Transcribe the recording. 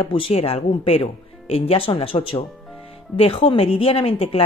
Pusiera algún pero en Ya son las 8, dejó meridianamente claro.